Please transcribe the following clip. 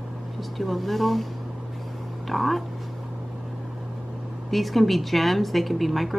Just do a little dot. These can be gems, they can be micro